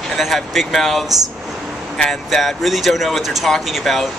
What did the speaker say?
And that have big mouths and that really don't know what they're talking about.